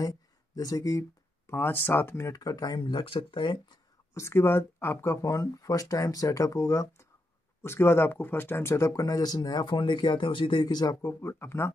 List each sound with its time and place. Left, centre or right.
0.0 s speech: left
1.5 s speech: left
2.3 s speech: left
2.8 s speech: left
4.1 s speech: left
7.6 s speech: left
11.1 s speech: left